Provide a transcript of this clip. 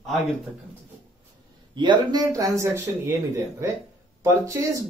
ಆಗಿರ್ತಕ್ಕಂಥದ್ದು. ಎರಡನೇ ಟ್ರಾನ್ಸಾಕ್ಷನ್ ಏನಿದೆ ಅಂದ್ರೆ ಪರ್ಚೇಸ್.